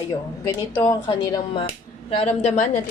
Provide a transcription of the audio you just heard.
Ganito ang kanilang mararamdaman at